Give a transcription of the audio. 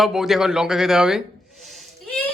বৌদি এখন লঙ্কা খেতে হবে।